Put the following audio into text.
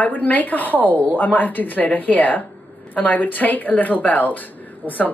I would make a hole, I might have to do this later, here, and I would take a little belt or something.